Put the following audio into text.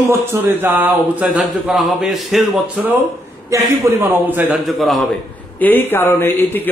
বছরে যা অবচয় ধার্য করা হবে শেষ বছরেও একই পরিমাণ অবচয় ধার্য করা হবে। এই কারণে এটিকে